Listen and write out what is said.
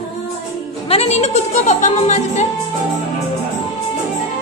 ಮನೆ ನೀನು ಕುತ್ಕೋ ಪಪ್ಪ ಮಮ್ಮ ಜೊತೆ.